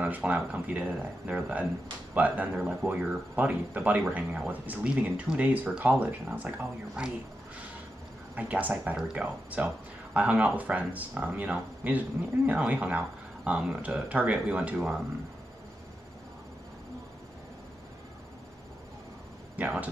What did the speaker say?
I just want to have a comfy day today. But then they're like, well, your buddy, the buddy we're hanging out with, is leaving in 2 days for college. And I was like, oh, you're right. I guess I better go. So I hung out with friends. We hung out. We went to Target. We went to, yeah, I went to